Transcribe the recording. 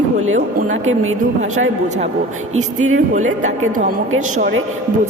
হলেও ওনাকে মৃদু ভাষায় বোঝাবো, স্ত্রীর হলে তাকে ধমকের স্বরে।